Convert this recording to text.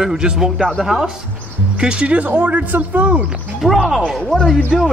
Who just walked out the house because she just ordered some food. Bro, what are you doing?